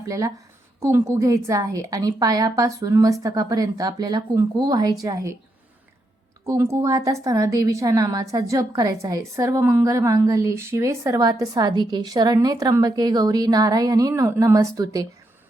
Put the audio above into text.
आपल्याला कुंकू घ्यायचं आहे आणि पायापासून मस्तकापर्यंत आपल्याला कुंकू व्हायचे आहे. कुंकू वाहत असताना देवीच्या नामाचा जप करायचा आहे. सर्व मंगल मांगल्ये शिवे सर्वार्थ साधिके शरण्ये त्र्यंबके गौरी नारायणी नमस्तुते.